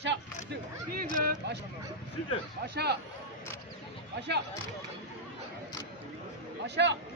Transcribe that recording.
Başa. Başa. Başa. Başa.